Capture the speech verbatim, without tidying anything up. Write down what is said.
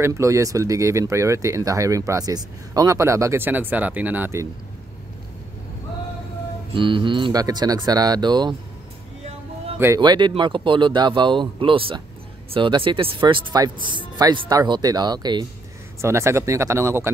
Employees will be given priority in the hiring process. O nga pala, bakit siya nagsara? Tingnan natin. Mhm, bakit siya nagsarado? Okay, why did Marco Polo Davao close? So, the city's first five five-star hotel. Ah, okay. So, nasagot na yung katanungan ko kanina.